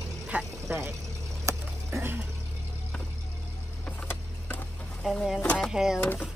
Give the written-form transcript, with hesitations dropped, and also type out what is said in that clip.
pack bag. And then I have